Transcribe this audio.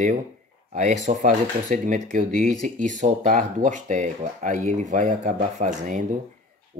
Aí é só fazer o procedimento que eu disse e soltar duas teclas. Aí ele vai acabar fazendo.